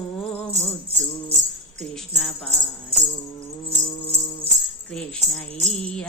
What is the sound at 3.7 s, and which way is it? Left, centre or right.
Music, right.